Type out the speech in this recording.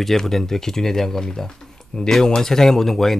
규제 브랜드 기준에 대한 겁니다. 내용은 세상의 모든 고양이.